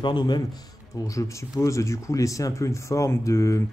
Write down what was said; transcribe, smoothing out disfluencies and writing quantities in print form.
Par nous-mêmes, pour, je suppose, du coup, laisser un peu une forme de.